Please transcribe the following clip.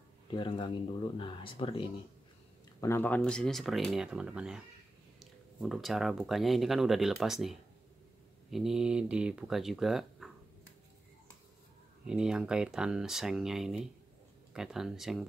Dia renggangin dulu. Nah, seperti ini. Penampakan mesinnya seperti ini ya teman-teman ya. Untuk cara bukanya ini kan udah dilepas nih. Ini dibuka juga. Ini yang kaitan sengnya ini, kaitan seng.